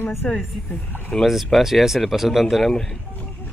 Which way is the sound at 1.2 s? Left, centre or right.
Centre.